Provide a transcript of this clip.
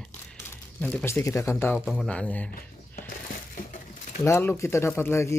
Nanti pasti kita akan tahu penggunaannya ini. Lalu kita dapat lagi.